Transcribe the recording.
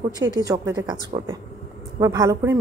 করছি, এটি চকলেটের কাজ করবে। এবার ভালো করে।